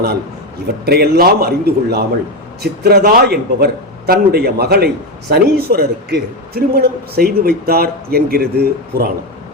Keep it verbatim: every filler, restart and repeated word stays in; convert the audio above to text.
ஆனால் இவற்றையெல்லாம் அறிந்து கொள்ளாமல் சித்ரதா என்பவர் தன்னுடைய மகளை சனீஸ்வரருக்கு திருமணம் செய்து வைத்தார் என்கிறது புராணம்.